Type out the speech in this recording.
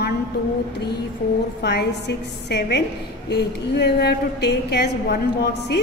1, 2, 3, 4, 5, 6, 7, 8. You have to take as one box.